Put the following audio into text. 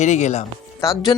হেরে গেলাম। তার জন্য।